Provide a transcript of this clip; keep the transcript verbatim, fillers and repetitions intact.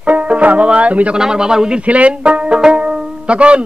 হ্যাঁ বাবা। তুমি যখন আমার বাবার উজির ছিলেন তখন।